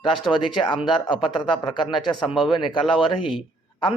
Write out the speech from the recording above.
राष्ट्रवादीचे आमदार अपात्रता प्रकरणाच्या संभाव्य निकालावरही.